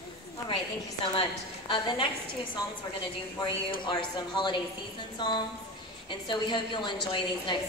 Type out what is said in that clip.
All right, thank you so much. The next two songs we're going to do for you are some holiday season songs, and so we hope you'll enjoy these next.